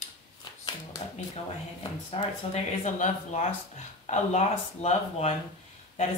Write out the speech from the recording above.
So let me go ahead and start. So there is a lost loved one that is